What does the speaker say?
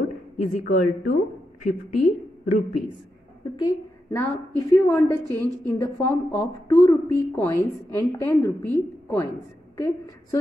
Is equal to 50 rupees. Okay. Now if you want the change in the form of 2 rupee coins and 10 rupee coins, okay, so.